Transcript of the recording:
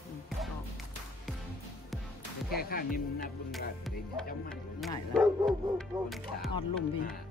ຊອກ ແຕ່ແຄ່ຂ້າງນີ້ມັນນັບເບິ່ງວ່າໄດ້ເຈົ້າໃໝ່ ຫຼາຍລະ ຮອດລຸ່ມພີ້.